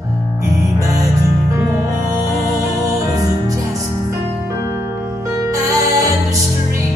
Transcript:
Imagine walls of jasper and the streets.